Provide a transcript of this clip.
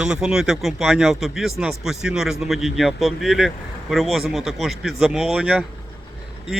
Телефонуйте в компанію «Автобіз», у нас постійно різноманітні автомобілі. Привозимо також під замовлення. І